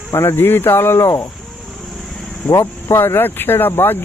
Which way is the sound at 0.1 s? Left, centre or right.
Left.